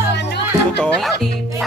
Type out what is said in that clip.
Totoo?